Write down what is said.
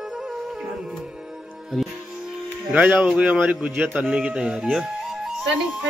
Guys अब हो गई हमारी गुजिया तलने की तैयारी है।